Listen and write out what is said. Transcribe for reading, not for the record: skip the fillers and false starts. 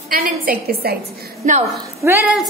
And insecticides. Now, where else